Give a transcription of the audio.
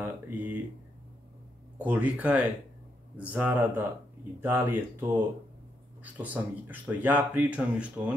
I kolika je zarada i da li je to što ja pričam i što oni.